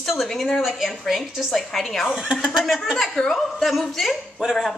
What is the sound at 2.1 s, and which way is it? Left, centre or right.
Speech, centre.